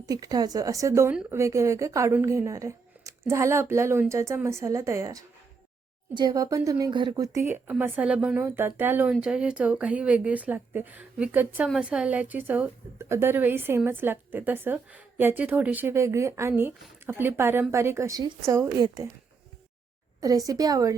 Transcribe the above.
तिखटाचं असं दोन वेगळे वेगळे काढून घेणार आहे. झाला आपला लोणच्याचा मसाला तयार. जेव्हा पण तुम्ही घरगुती मसाला बनवता त्या लोणच्याची चव काही वेगळीच लागते. विकतच्या मसाल्याची चव दरवेळी सेमच लागते, तसं याची थोडीशी वेगळी आणि आपली पारंपरिक अशी चव येते. रेसिपी आवडली.